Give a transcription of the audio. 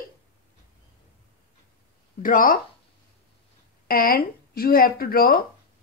Draw, and you have to draw.